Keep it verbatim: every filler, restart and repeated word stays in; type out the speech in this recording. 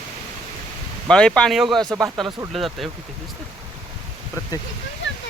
बाळा, हे पाणी योग असं भाताला सोडलं जातं हो, किती दिसतं प्रत्येक.